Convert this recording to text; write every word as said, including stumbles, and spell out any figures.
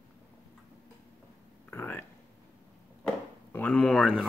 All right. One more and then